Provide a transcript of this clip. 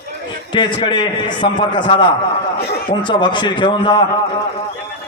स्टेजकडे संपर्क साधा, तुमचं बक्षीस घेऊन जा.